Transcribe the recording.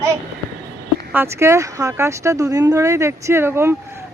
আজকে আকাশটা দুদিন ধরেই দেখছি এরকম।